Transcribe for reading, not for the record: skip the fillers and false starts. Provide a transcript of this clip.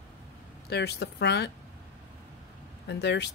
There's the front and there's